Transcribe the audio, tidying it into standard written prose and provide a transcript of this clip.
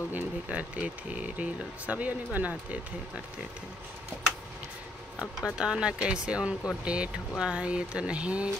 भी करती थी, रील सब यानी बनाते थे, करते थे। अब पता ना कैसे उनको डेट हुआ है, ये तो नहीं।